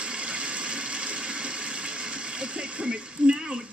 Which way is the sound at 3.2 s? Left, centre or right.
Right.